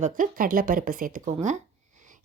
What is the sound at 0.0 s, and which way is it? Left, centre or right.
A woman's voice, right.